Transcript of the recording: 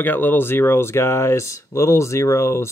We got little zeros, guys. Little zeros.